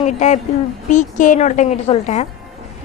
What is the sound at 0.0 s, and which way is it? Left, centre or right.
A woman's voice, left.